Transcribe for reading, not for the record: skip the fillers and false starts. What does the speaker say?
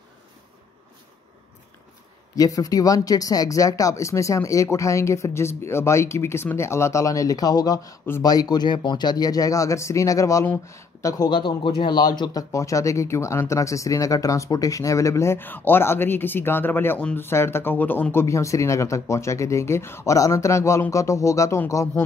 ये 51 चिट्स हैं एग्जैक्ट। आप इसमें से हम एक उठाएंगे, फिर जिस भाई की भी किस्मत है अल्लाह ताला ने लिखा होगा उस भाई को जो है पहुंचा दिया जाएगा। अगर श्रीनगर वालों तक होगा तो उनको जो है लाल चौक तक पहुंचा देंगे, क्योंकि अनंतनाग से श्रीनगर ट्रांसपोर्टेशन अवेलेबल है। और अगर ये किसी गांदरबल या उन साइड तक का होगा तो उनको भी हम श्रीनगर तक पहुंचा के देंगे। और अनंतनाग वालों का तो होगा तो उनको हम होम।